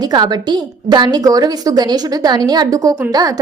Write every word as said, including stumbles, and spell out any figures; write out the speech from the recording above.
కాబట్టి దాన్ని గౌరవిస్తూ గణేశుడు దానిని అడ్డుకోకుండా.